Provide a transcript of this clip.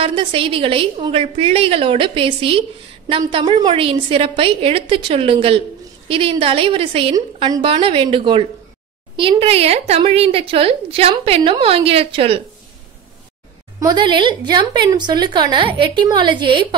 சார்ந்த செய்திகளை உங்கள் பிள்ளைகளோடு பேசி நம் தமிழ் மொழியின் சிறப்பை எடுத்துச் சொல்லுங்கள். இது இந்த அலைவரிசையின் அன்பான வேண்டுகோள். இன்றைய தமிழிந்த சொல் ஜம்ப் என்னும் ஆங்கில சொல். முதலில் ஜம்ப் என்னும் சொல்லுக்கான எட்டிமாலஜியை.